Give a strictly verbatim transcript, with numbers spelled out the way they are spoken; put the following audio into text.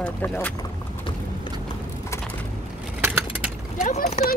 Toliau.